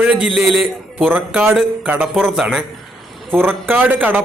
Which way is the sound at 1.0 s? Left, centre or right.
Centre.